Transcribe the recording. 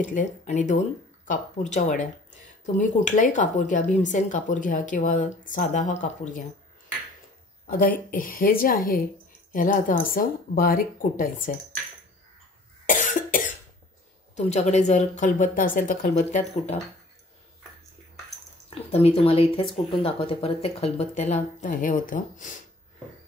घेतले आणि 2 कापूरच्या वड्या. तुम्ही कुठलाही कापूर घ्या, भीमसेन कापूर घ्या किंवा साधा हा कापूर घ्या. आता हे जे आहे ह्याला आता असं बारीक कुटायचं आहे. तुमच्याकडे जर खलबत्ता असेल तर खलबत्त्यात कुटा. तर मी तुम्हाला इथेच कुटून दाखवते, परत ते खलबत्त्याला हे होतं.